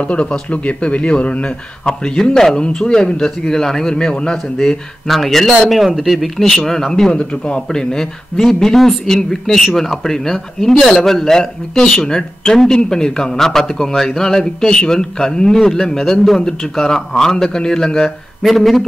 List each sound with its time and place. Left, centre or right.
0.0 s a man's voice: left; by 2.5 s centre
2.5 s a man's voice: left
4.6 s a man's voice: centre
7.1 s a man's voice: left
18.4 s speech: centre